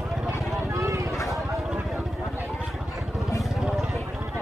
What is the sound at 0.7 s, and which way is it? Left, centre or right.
Vehicle, right.